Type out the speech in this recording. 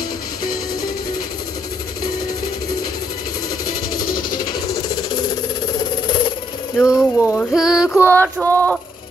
如我是扩充。